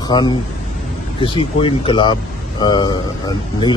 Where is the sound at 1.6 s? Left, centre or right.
Centre.